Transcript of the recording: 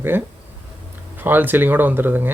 Fall சீலிங்கோடு வந்துடுதுங்க.